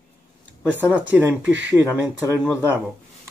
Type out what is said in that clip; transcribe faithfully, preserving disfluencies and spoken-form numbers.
Questa mattina in piscina mentre nuotavo.